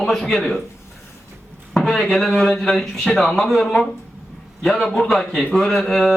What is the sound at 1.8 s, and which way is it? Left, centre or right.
Speech, centre.